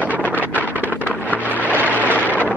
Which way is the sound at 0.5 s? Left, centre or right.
Right.